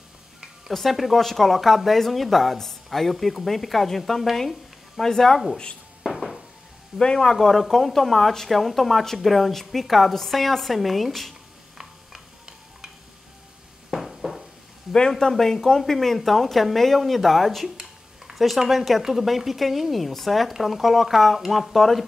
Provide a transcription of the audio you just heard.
Eu sempre gosto de colocar 10 unidades. Aí eu pico bem picadinho também, mas é a gosto. Venho agora com o tomate, que é um tomate grande picado sem a semente. Venho também com o pimentão, que é meia unidade. Vocês estão vendo que é tudo bem pequenininho, certo? Para não colocar uma tora de